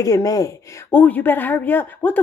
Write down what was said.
Get mad. Oh, you better hurry up. What the